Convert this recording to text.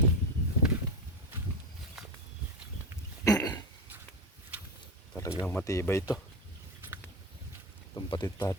Talagang matibay ito. Itong patid.